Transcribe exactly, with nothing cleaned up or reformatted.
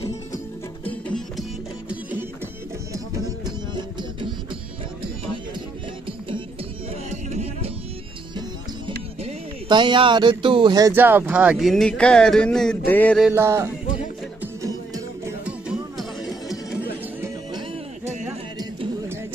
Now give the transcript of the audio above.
तैयार तू है जा भागिनी करन देर ला।